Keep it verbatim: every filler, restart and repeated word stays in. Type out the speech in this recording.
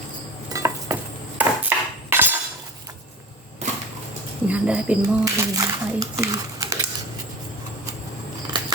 งานได้เป็นหม้อเลยนะคะ FC.